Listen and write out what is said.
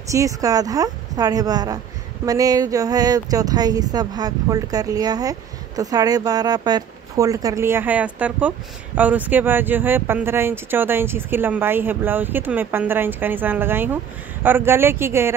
25 का आधा 12.5, मैंने जो है चौथाई हिस्सा भाग फोल्ड कर लिया है। तो 12.5 पर फोल्ड कर लिया है अस्तर को। और उसके बाद जो है 15 इंच 14 इंच इसकी लंबाई है ब्लाउज की, तो मैं 15 इंच का निशान लगाई हूँ। और गले की गहराई।